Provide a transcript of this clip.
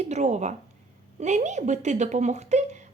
Дрова. Не міг би ти допомогти?